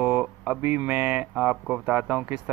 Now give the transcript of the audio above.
तो अभी मैं आपको बताता हूँ किस तरह।